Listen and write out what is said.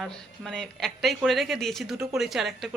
মানে একটাই করে রেখে দিয়েছি, দুটো করেছি আর একটা।